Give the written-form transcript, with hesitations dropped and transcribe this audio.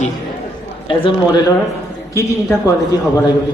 এজন মডেলৰ কি তিনিটা কোৱালিটি হ'ব লাগে বুলি?